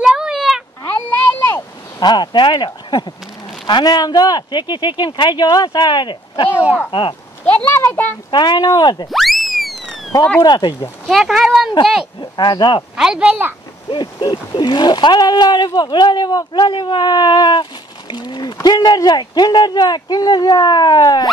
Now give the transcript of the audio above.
લેવું હે? હાલ લઈ લે. હા ચાલો, આને આમ જો શેકી શેકીને ખાઈ જો હો સારે. હા. કેટલા બધા? કાંઈ ન વધે, 100 પૂરા થઈ ગયા. ઠેક હારું આમ જઈ. હા જાઓ. હાલ પેલા. હાલ lollipop lollipop lollipop, Kinder Joy Kinder Joy Kinder Joy.